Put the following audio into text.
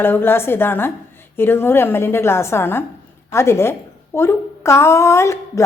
അളവ് ഗ്ലാസ് ഇതാണ്, 200 ml ഗ്ലാസ്സാണ്. അതിൽ ഒരു കാൽ